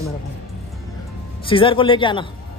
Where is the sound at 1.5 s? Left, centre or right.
Centre.